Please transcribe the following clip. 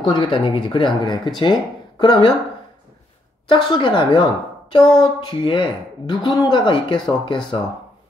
묶어주겠다는 얘기지. 그래, 안 그래? 그치? 그러면 짝수개라면 저 뒤에 누군가가 있겠어, 없겠어?